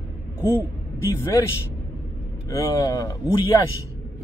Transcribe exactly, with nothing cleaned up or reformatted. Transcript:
cu diversi uh, uriași.